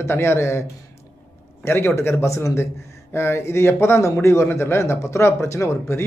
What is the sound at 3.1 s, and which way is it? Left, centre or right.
Speech, left.